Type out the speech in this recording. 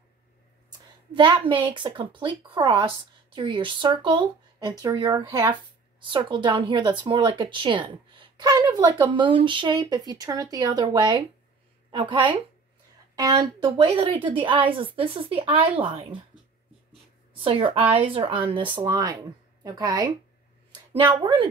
That makes a complete cross through your circle and through your half circle down here that's more like a chin. Kind of like a moon shape if you turn it the other way, okay? And the way that I did the eyes is this is the eye line. So your eyes are on this line, okay? Now we're going to